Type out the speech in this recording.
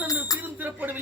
என்று சீரும் சிறப்போடு.